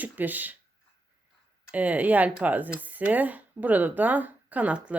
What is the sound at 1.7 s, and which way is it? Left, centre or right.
Speech, right.